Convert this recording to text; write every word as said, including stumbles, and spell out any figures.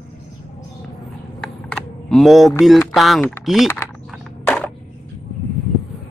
Mobil tangki.